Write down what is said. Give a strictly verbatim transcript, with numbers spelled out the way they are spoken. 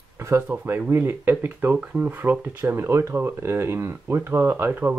First off, my really epic token, Frog the Gem in Ultra, uh, in Ultra, Ultra.